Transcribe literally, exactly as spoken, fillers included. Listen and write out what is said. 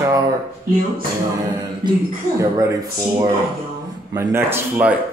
Shower and get ready for my next flight.